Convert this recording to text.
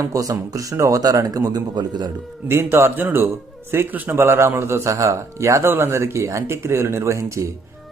కోసం కృష్ణుడు అవతారానికి ముగింపు పలుకుతాడు. దీంతో అర్జునుడు శ్రీకృష్ణ బలరాములతో సహా యాదవులందరికీ అంత్యక్రియలు నిర్వహించి